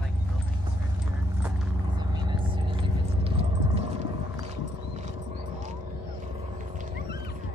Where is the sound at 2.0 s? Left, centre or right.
Centre.